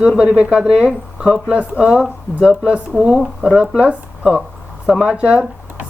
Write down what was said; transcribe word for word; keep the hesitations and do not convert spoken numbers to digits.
ಬರಿಬೇಕಾದ್ರೆ ಖ ಪ್ಲಸ್ ಅ, ಜ ಪ್ಲಸ್ ಉ, ರ ಪ್ಲಸ್ ಅ. ಸಮಾಚಾರ.